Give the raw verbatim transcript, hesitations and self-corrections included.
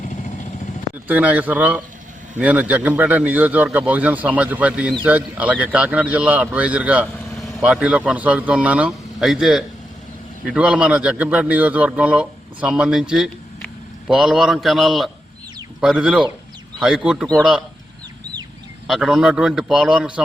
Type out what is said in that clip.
చిత్తు నాగేశ్వరరావు, నేను జగ్గంపేట నియోజకవర్గ బహుజన సమాజ్ పార్టీ ఇన్ఛార్జ్, అలాగే కాకినాడ జిల్లా అడ్వైజర్గా పార్టీలో కొనసాగుతున్నాను. అయితే ఇటీవల మన జగ్గంపేట నియోజకవర్గంలో సంబంధించి పోలవరం కెనాల్ పరిధిలో హైకోర్టు కూడా అక్కడ ఉన్నటువంటి పోలవరం.